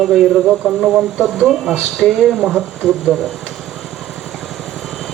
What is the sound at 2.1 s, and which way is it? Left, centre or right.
Speech, centre.